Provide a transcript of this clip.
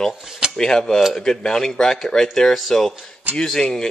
We have a good mounting bracket right there, so using